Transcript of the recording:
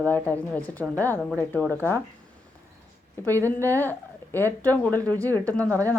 ചെറുതായിട്ട് അരിഞ്ഞ് വെച്ചിട്ടുണ്ട്, അതും കൂടെ ഇട്ട് കൊടുക്കാം. ഇപ്പോൾ ഇതിന് ഏറ്റവും കൂടുതൽ രുചി കിട്ടുന്നതെന്ന് പറഞ്ഞാൽ.